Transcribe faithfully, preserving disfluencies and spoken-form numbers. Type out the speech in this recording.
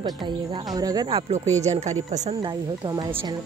बताइएगा। और अगर आप लोग को ये जानकारी पसंद आई हो तो हमारे चैनल।